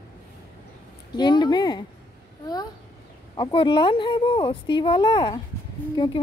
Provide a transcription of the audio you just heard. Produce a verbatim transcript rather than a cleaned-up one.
Wind में। हाँ? आपको लर्न है वो सी वाला, क्योंकि।